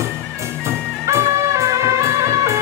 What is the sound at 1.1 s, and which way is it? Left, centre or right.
Music, right.